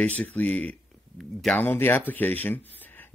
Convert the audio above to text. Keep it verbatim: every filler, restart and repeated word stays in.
Basically, download the application.